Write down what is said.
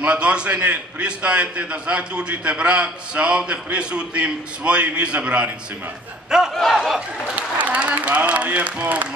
Mladoženje, pristajete da zaključite brak sa ovde prisutnim svojim izabranicima? Da! Hvala lijepo.